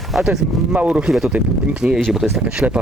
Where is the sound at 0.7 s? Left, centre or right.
Right.